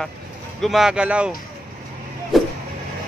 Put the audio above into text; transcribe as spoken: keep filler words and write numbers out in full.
Gumagalaw.